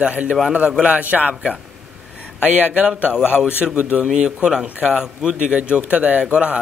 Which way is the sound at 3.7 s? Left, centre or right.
Right.